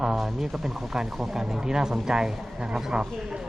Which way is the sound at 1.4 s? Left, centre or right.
Centre.